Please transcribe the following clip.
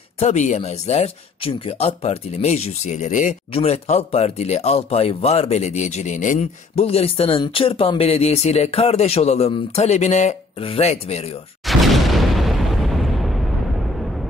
Tabii yemezler çünkü AK Partili meclis üyeleri Cumhuriyet Halk Partili Alpay Var Belediyeciliğinin Bulgaristan'ın Çırpan Belediyesi ile kardeş olalım talebine red veriyor.